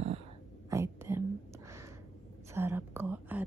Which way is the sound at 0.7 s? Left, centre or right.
Centre.